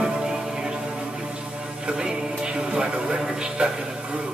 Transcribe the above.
15 years in the movies. To me, she was like a record stuck in a groove.